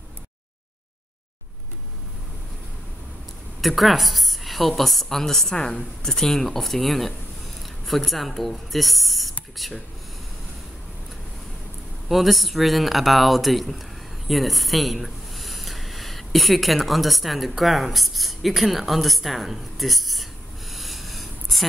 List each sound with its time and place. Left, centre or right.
3.6 s a woman's voice: centre
5.6 s a woman's voice: left
6.0 s a woman's voice: centre
12.1 s a man's voice: centre